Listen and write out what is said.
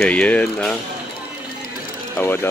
كاين. هو.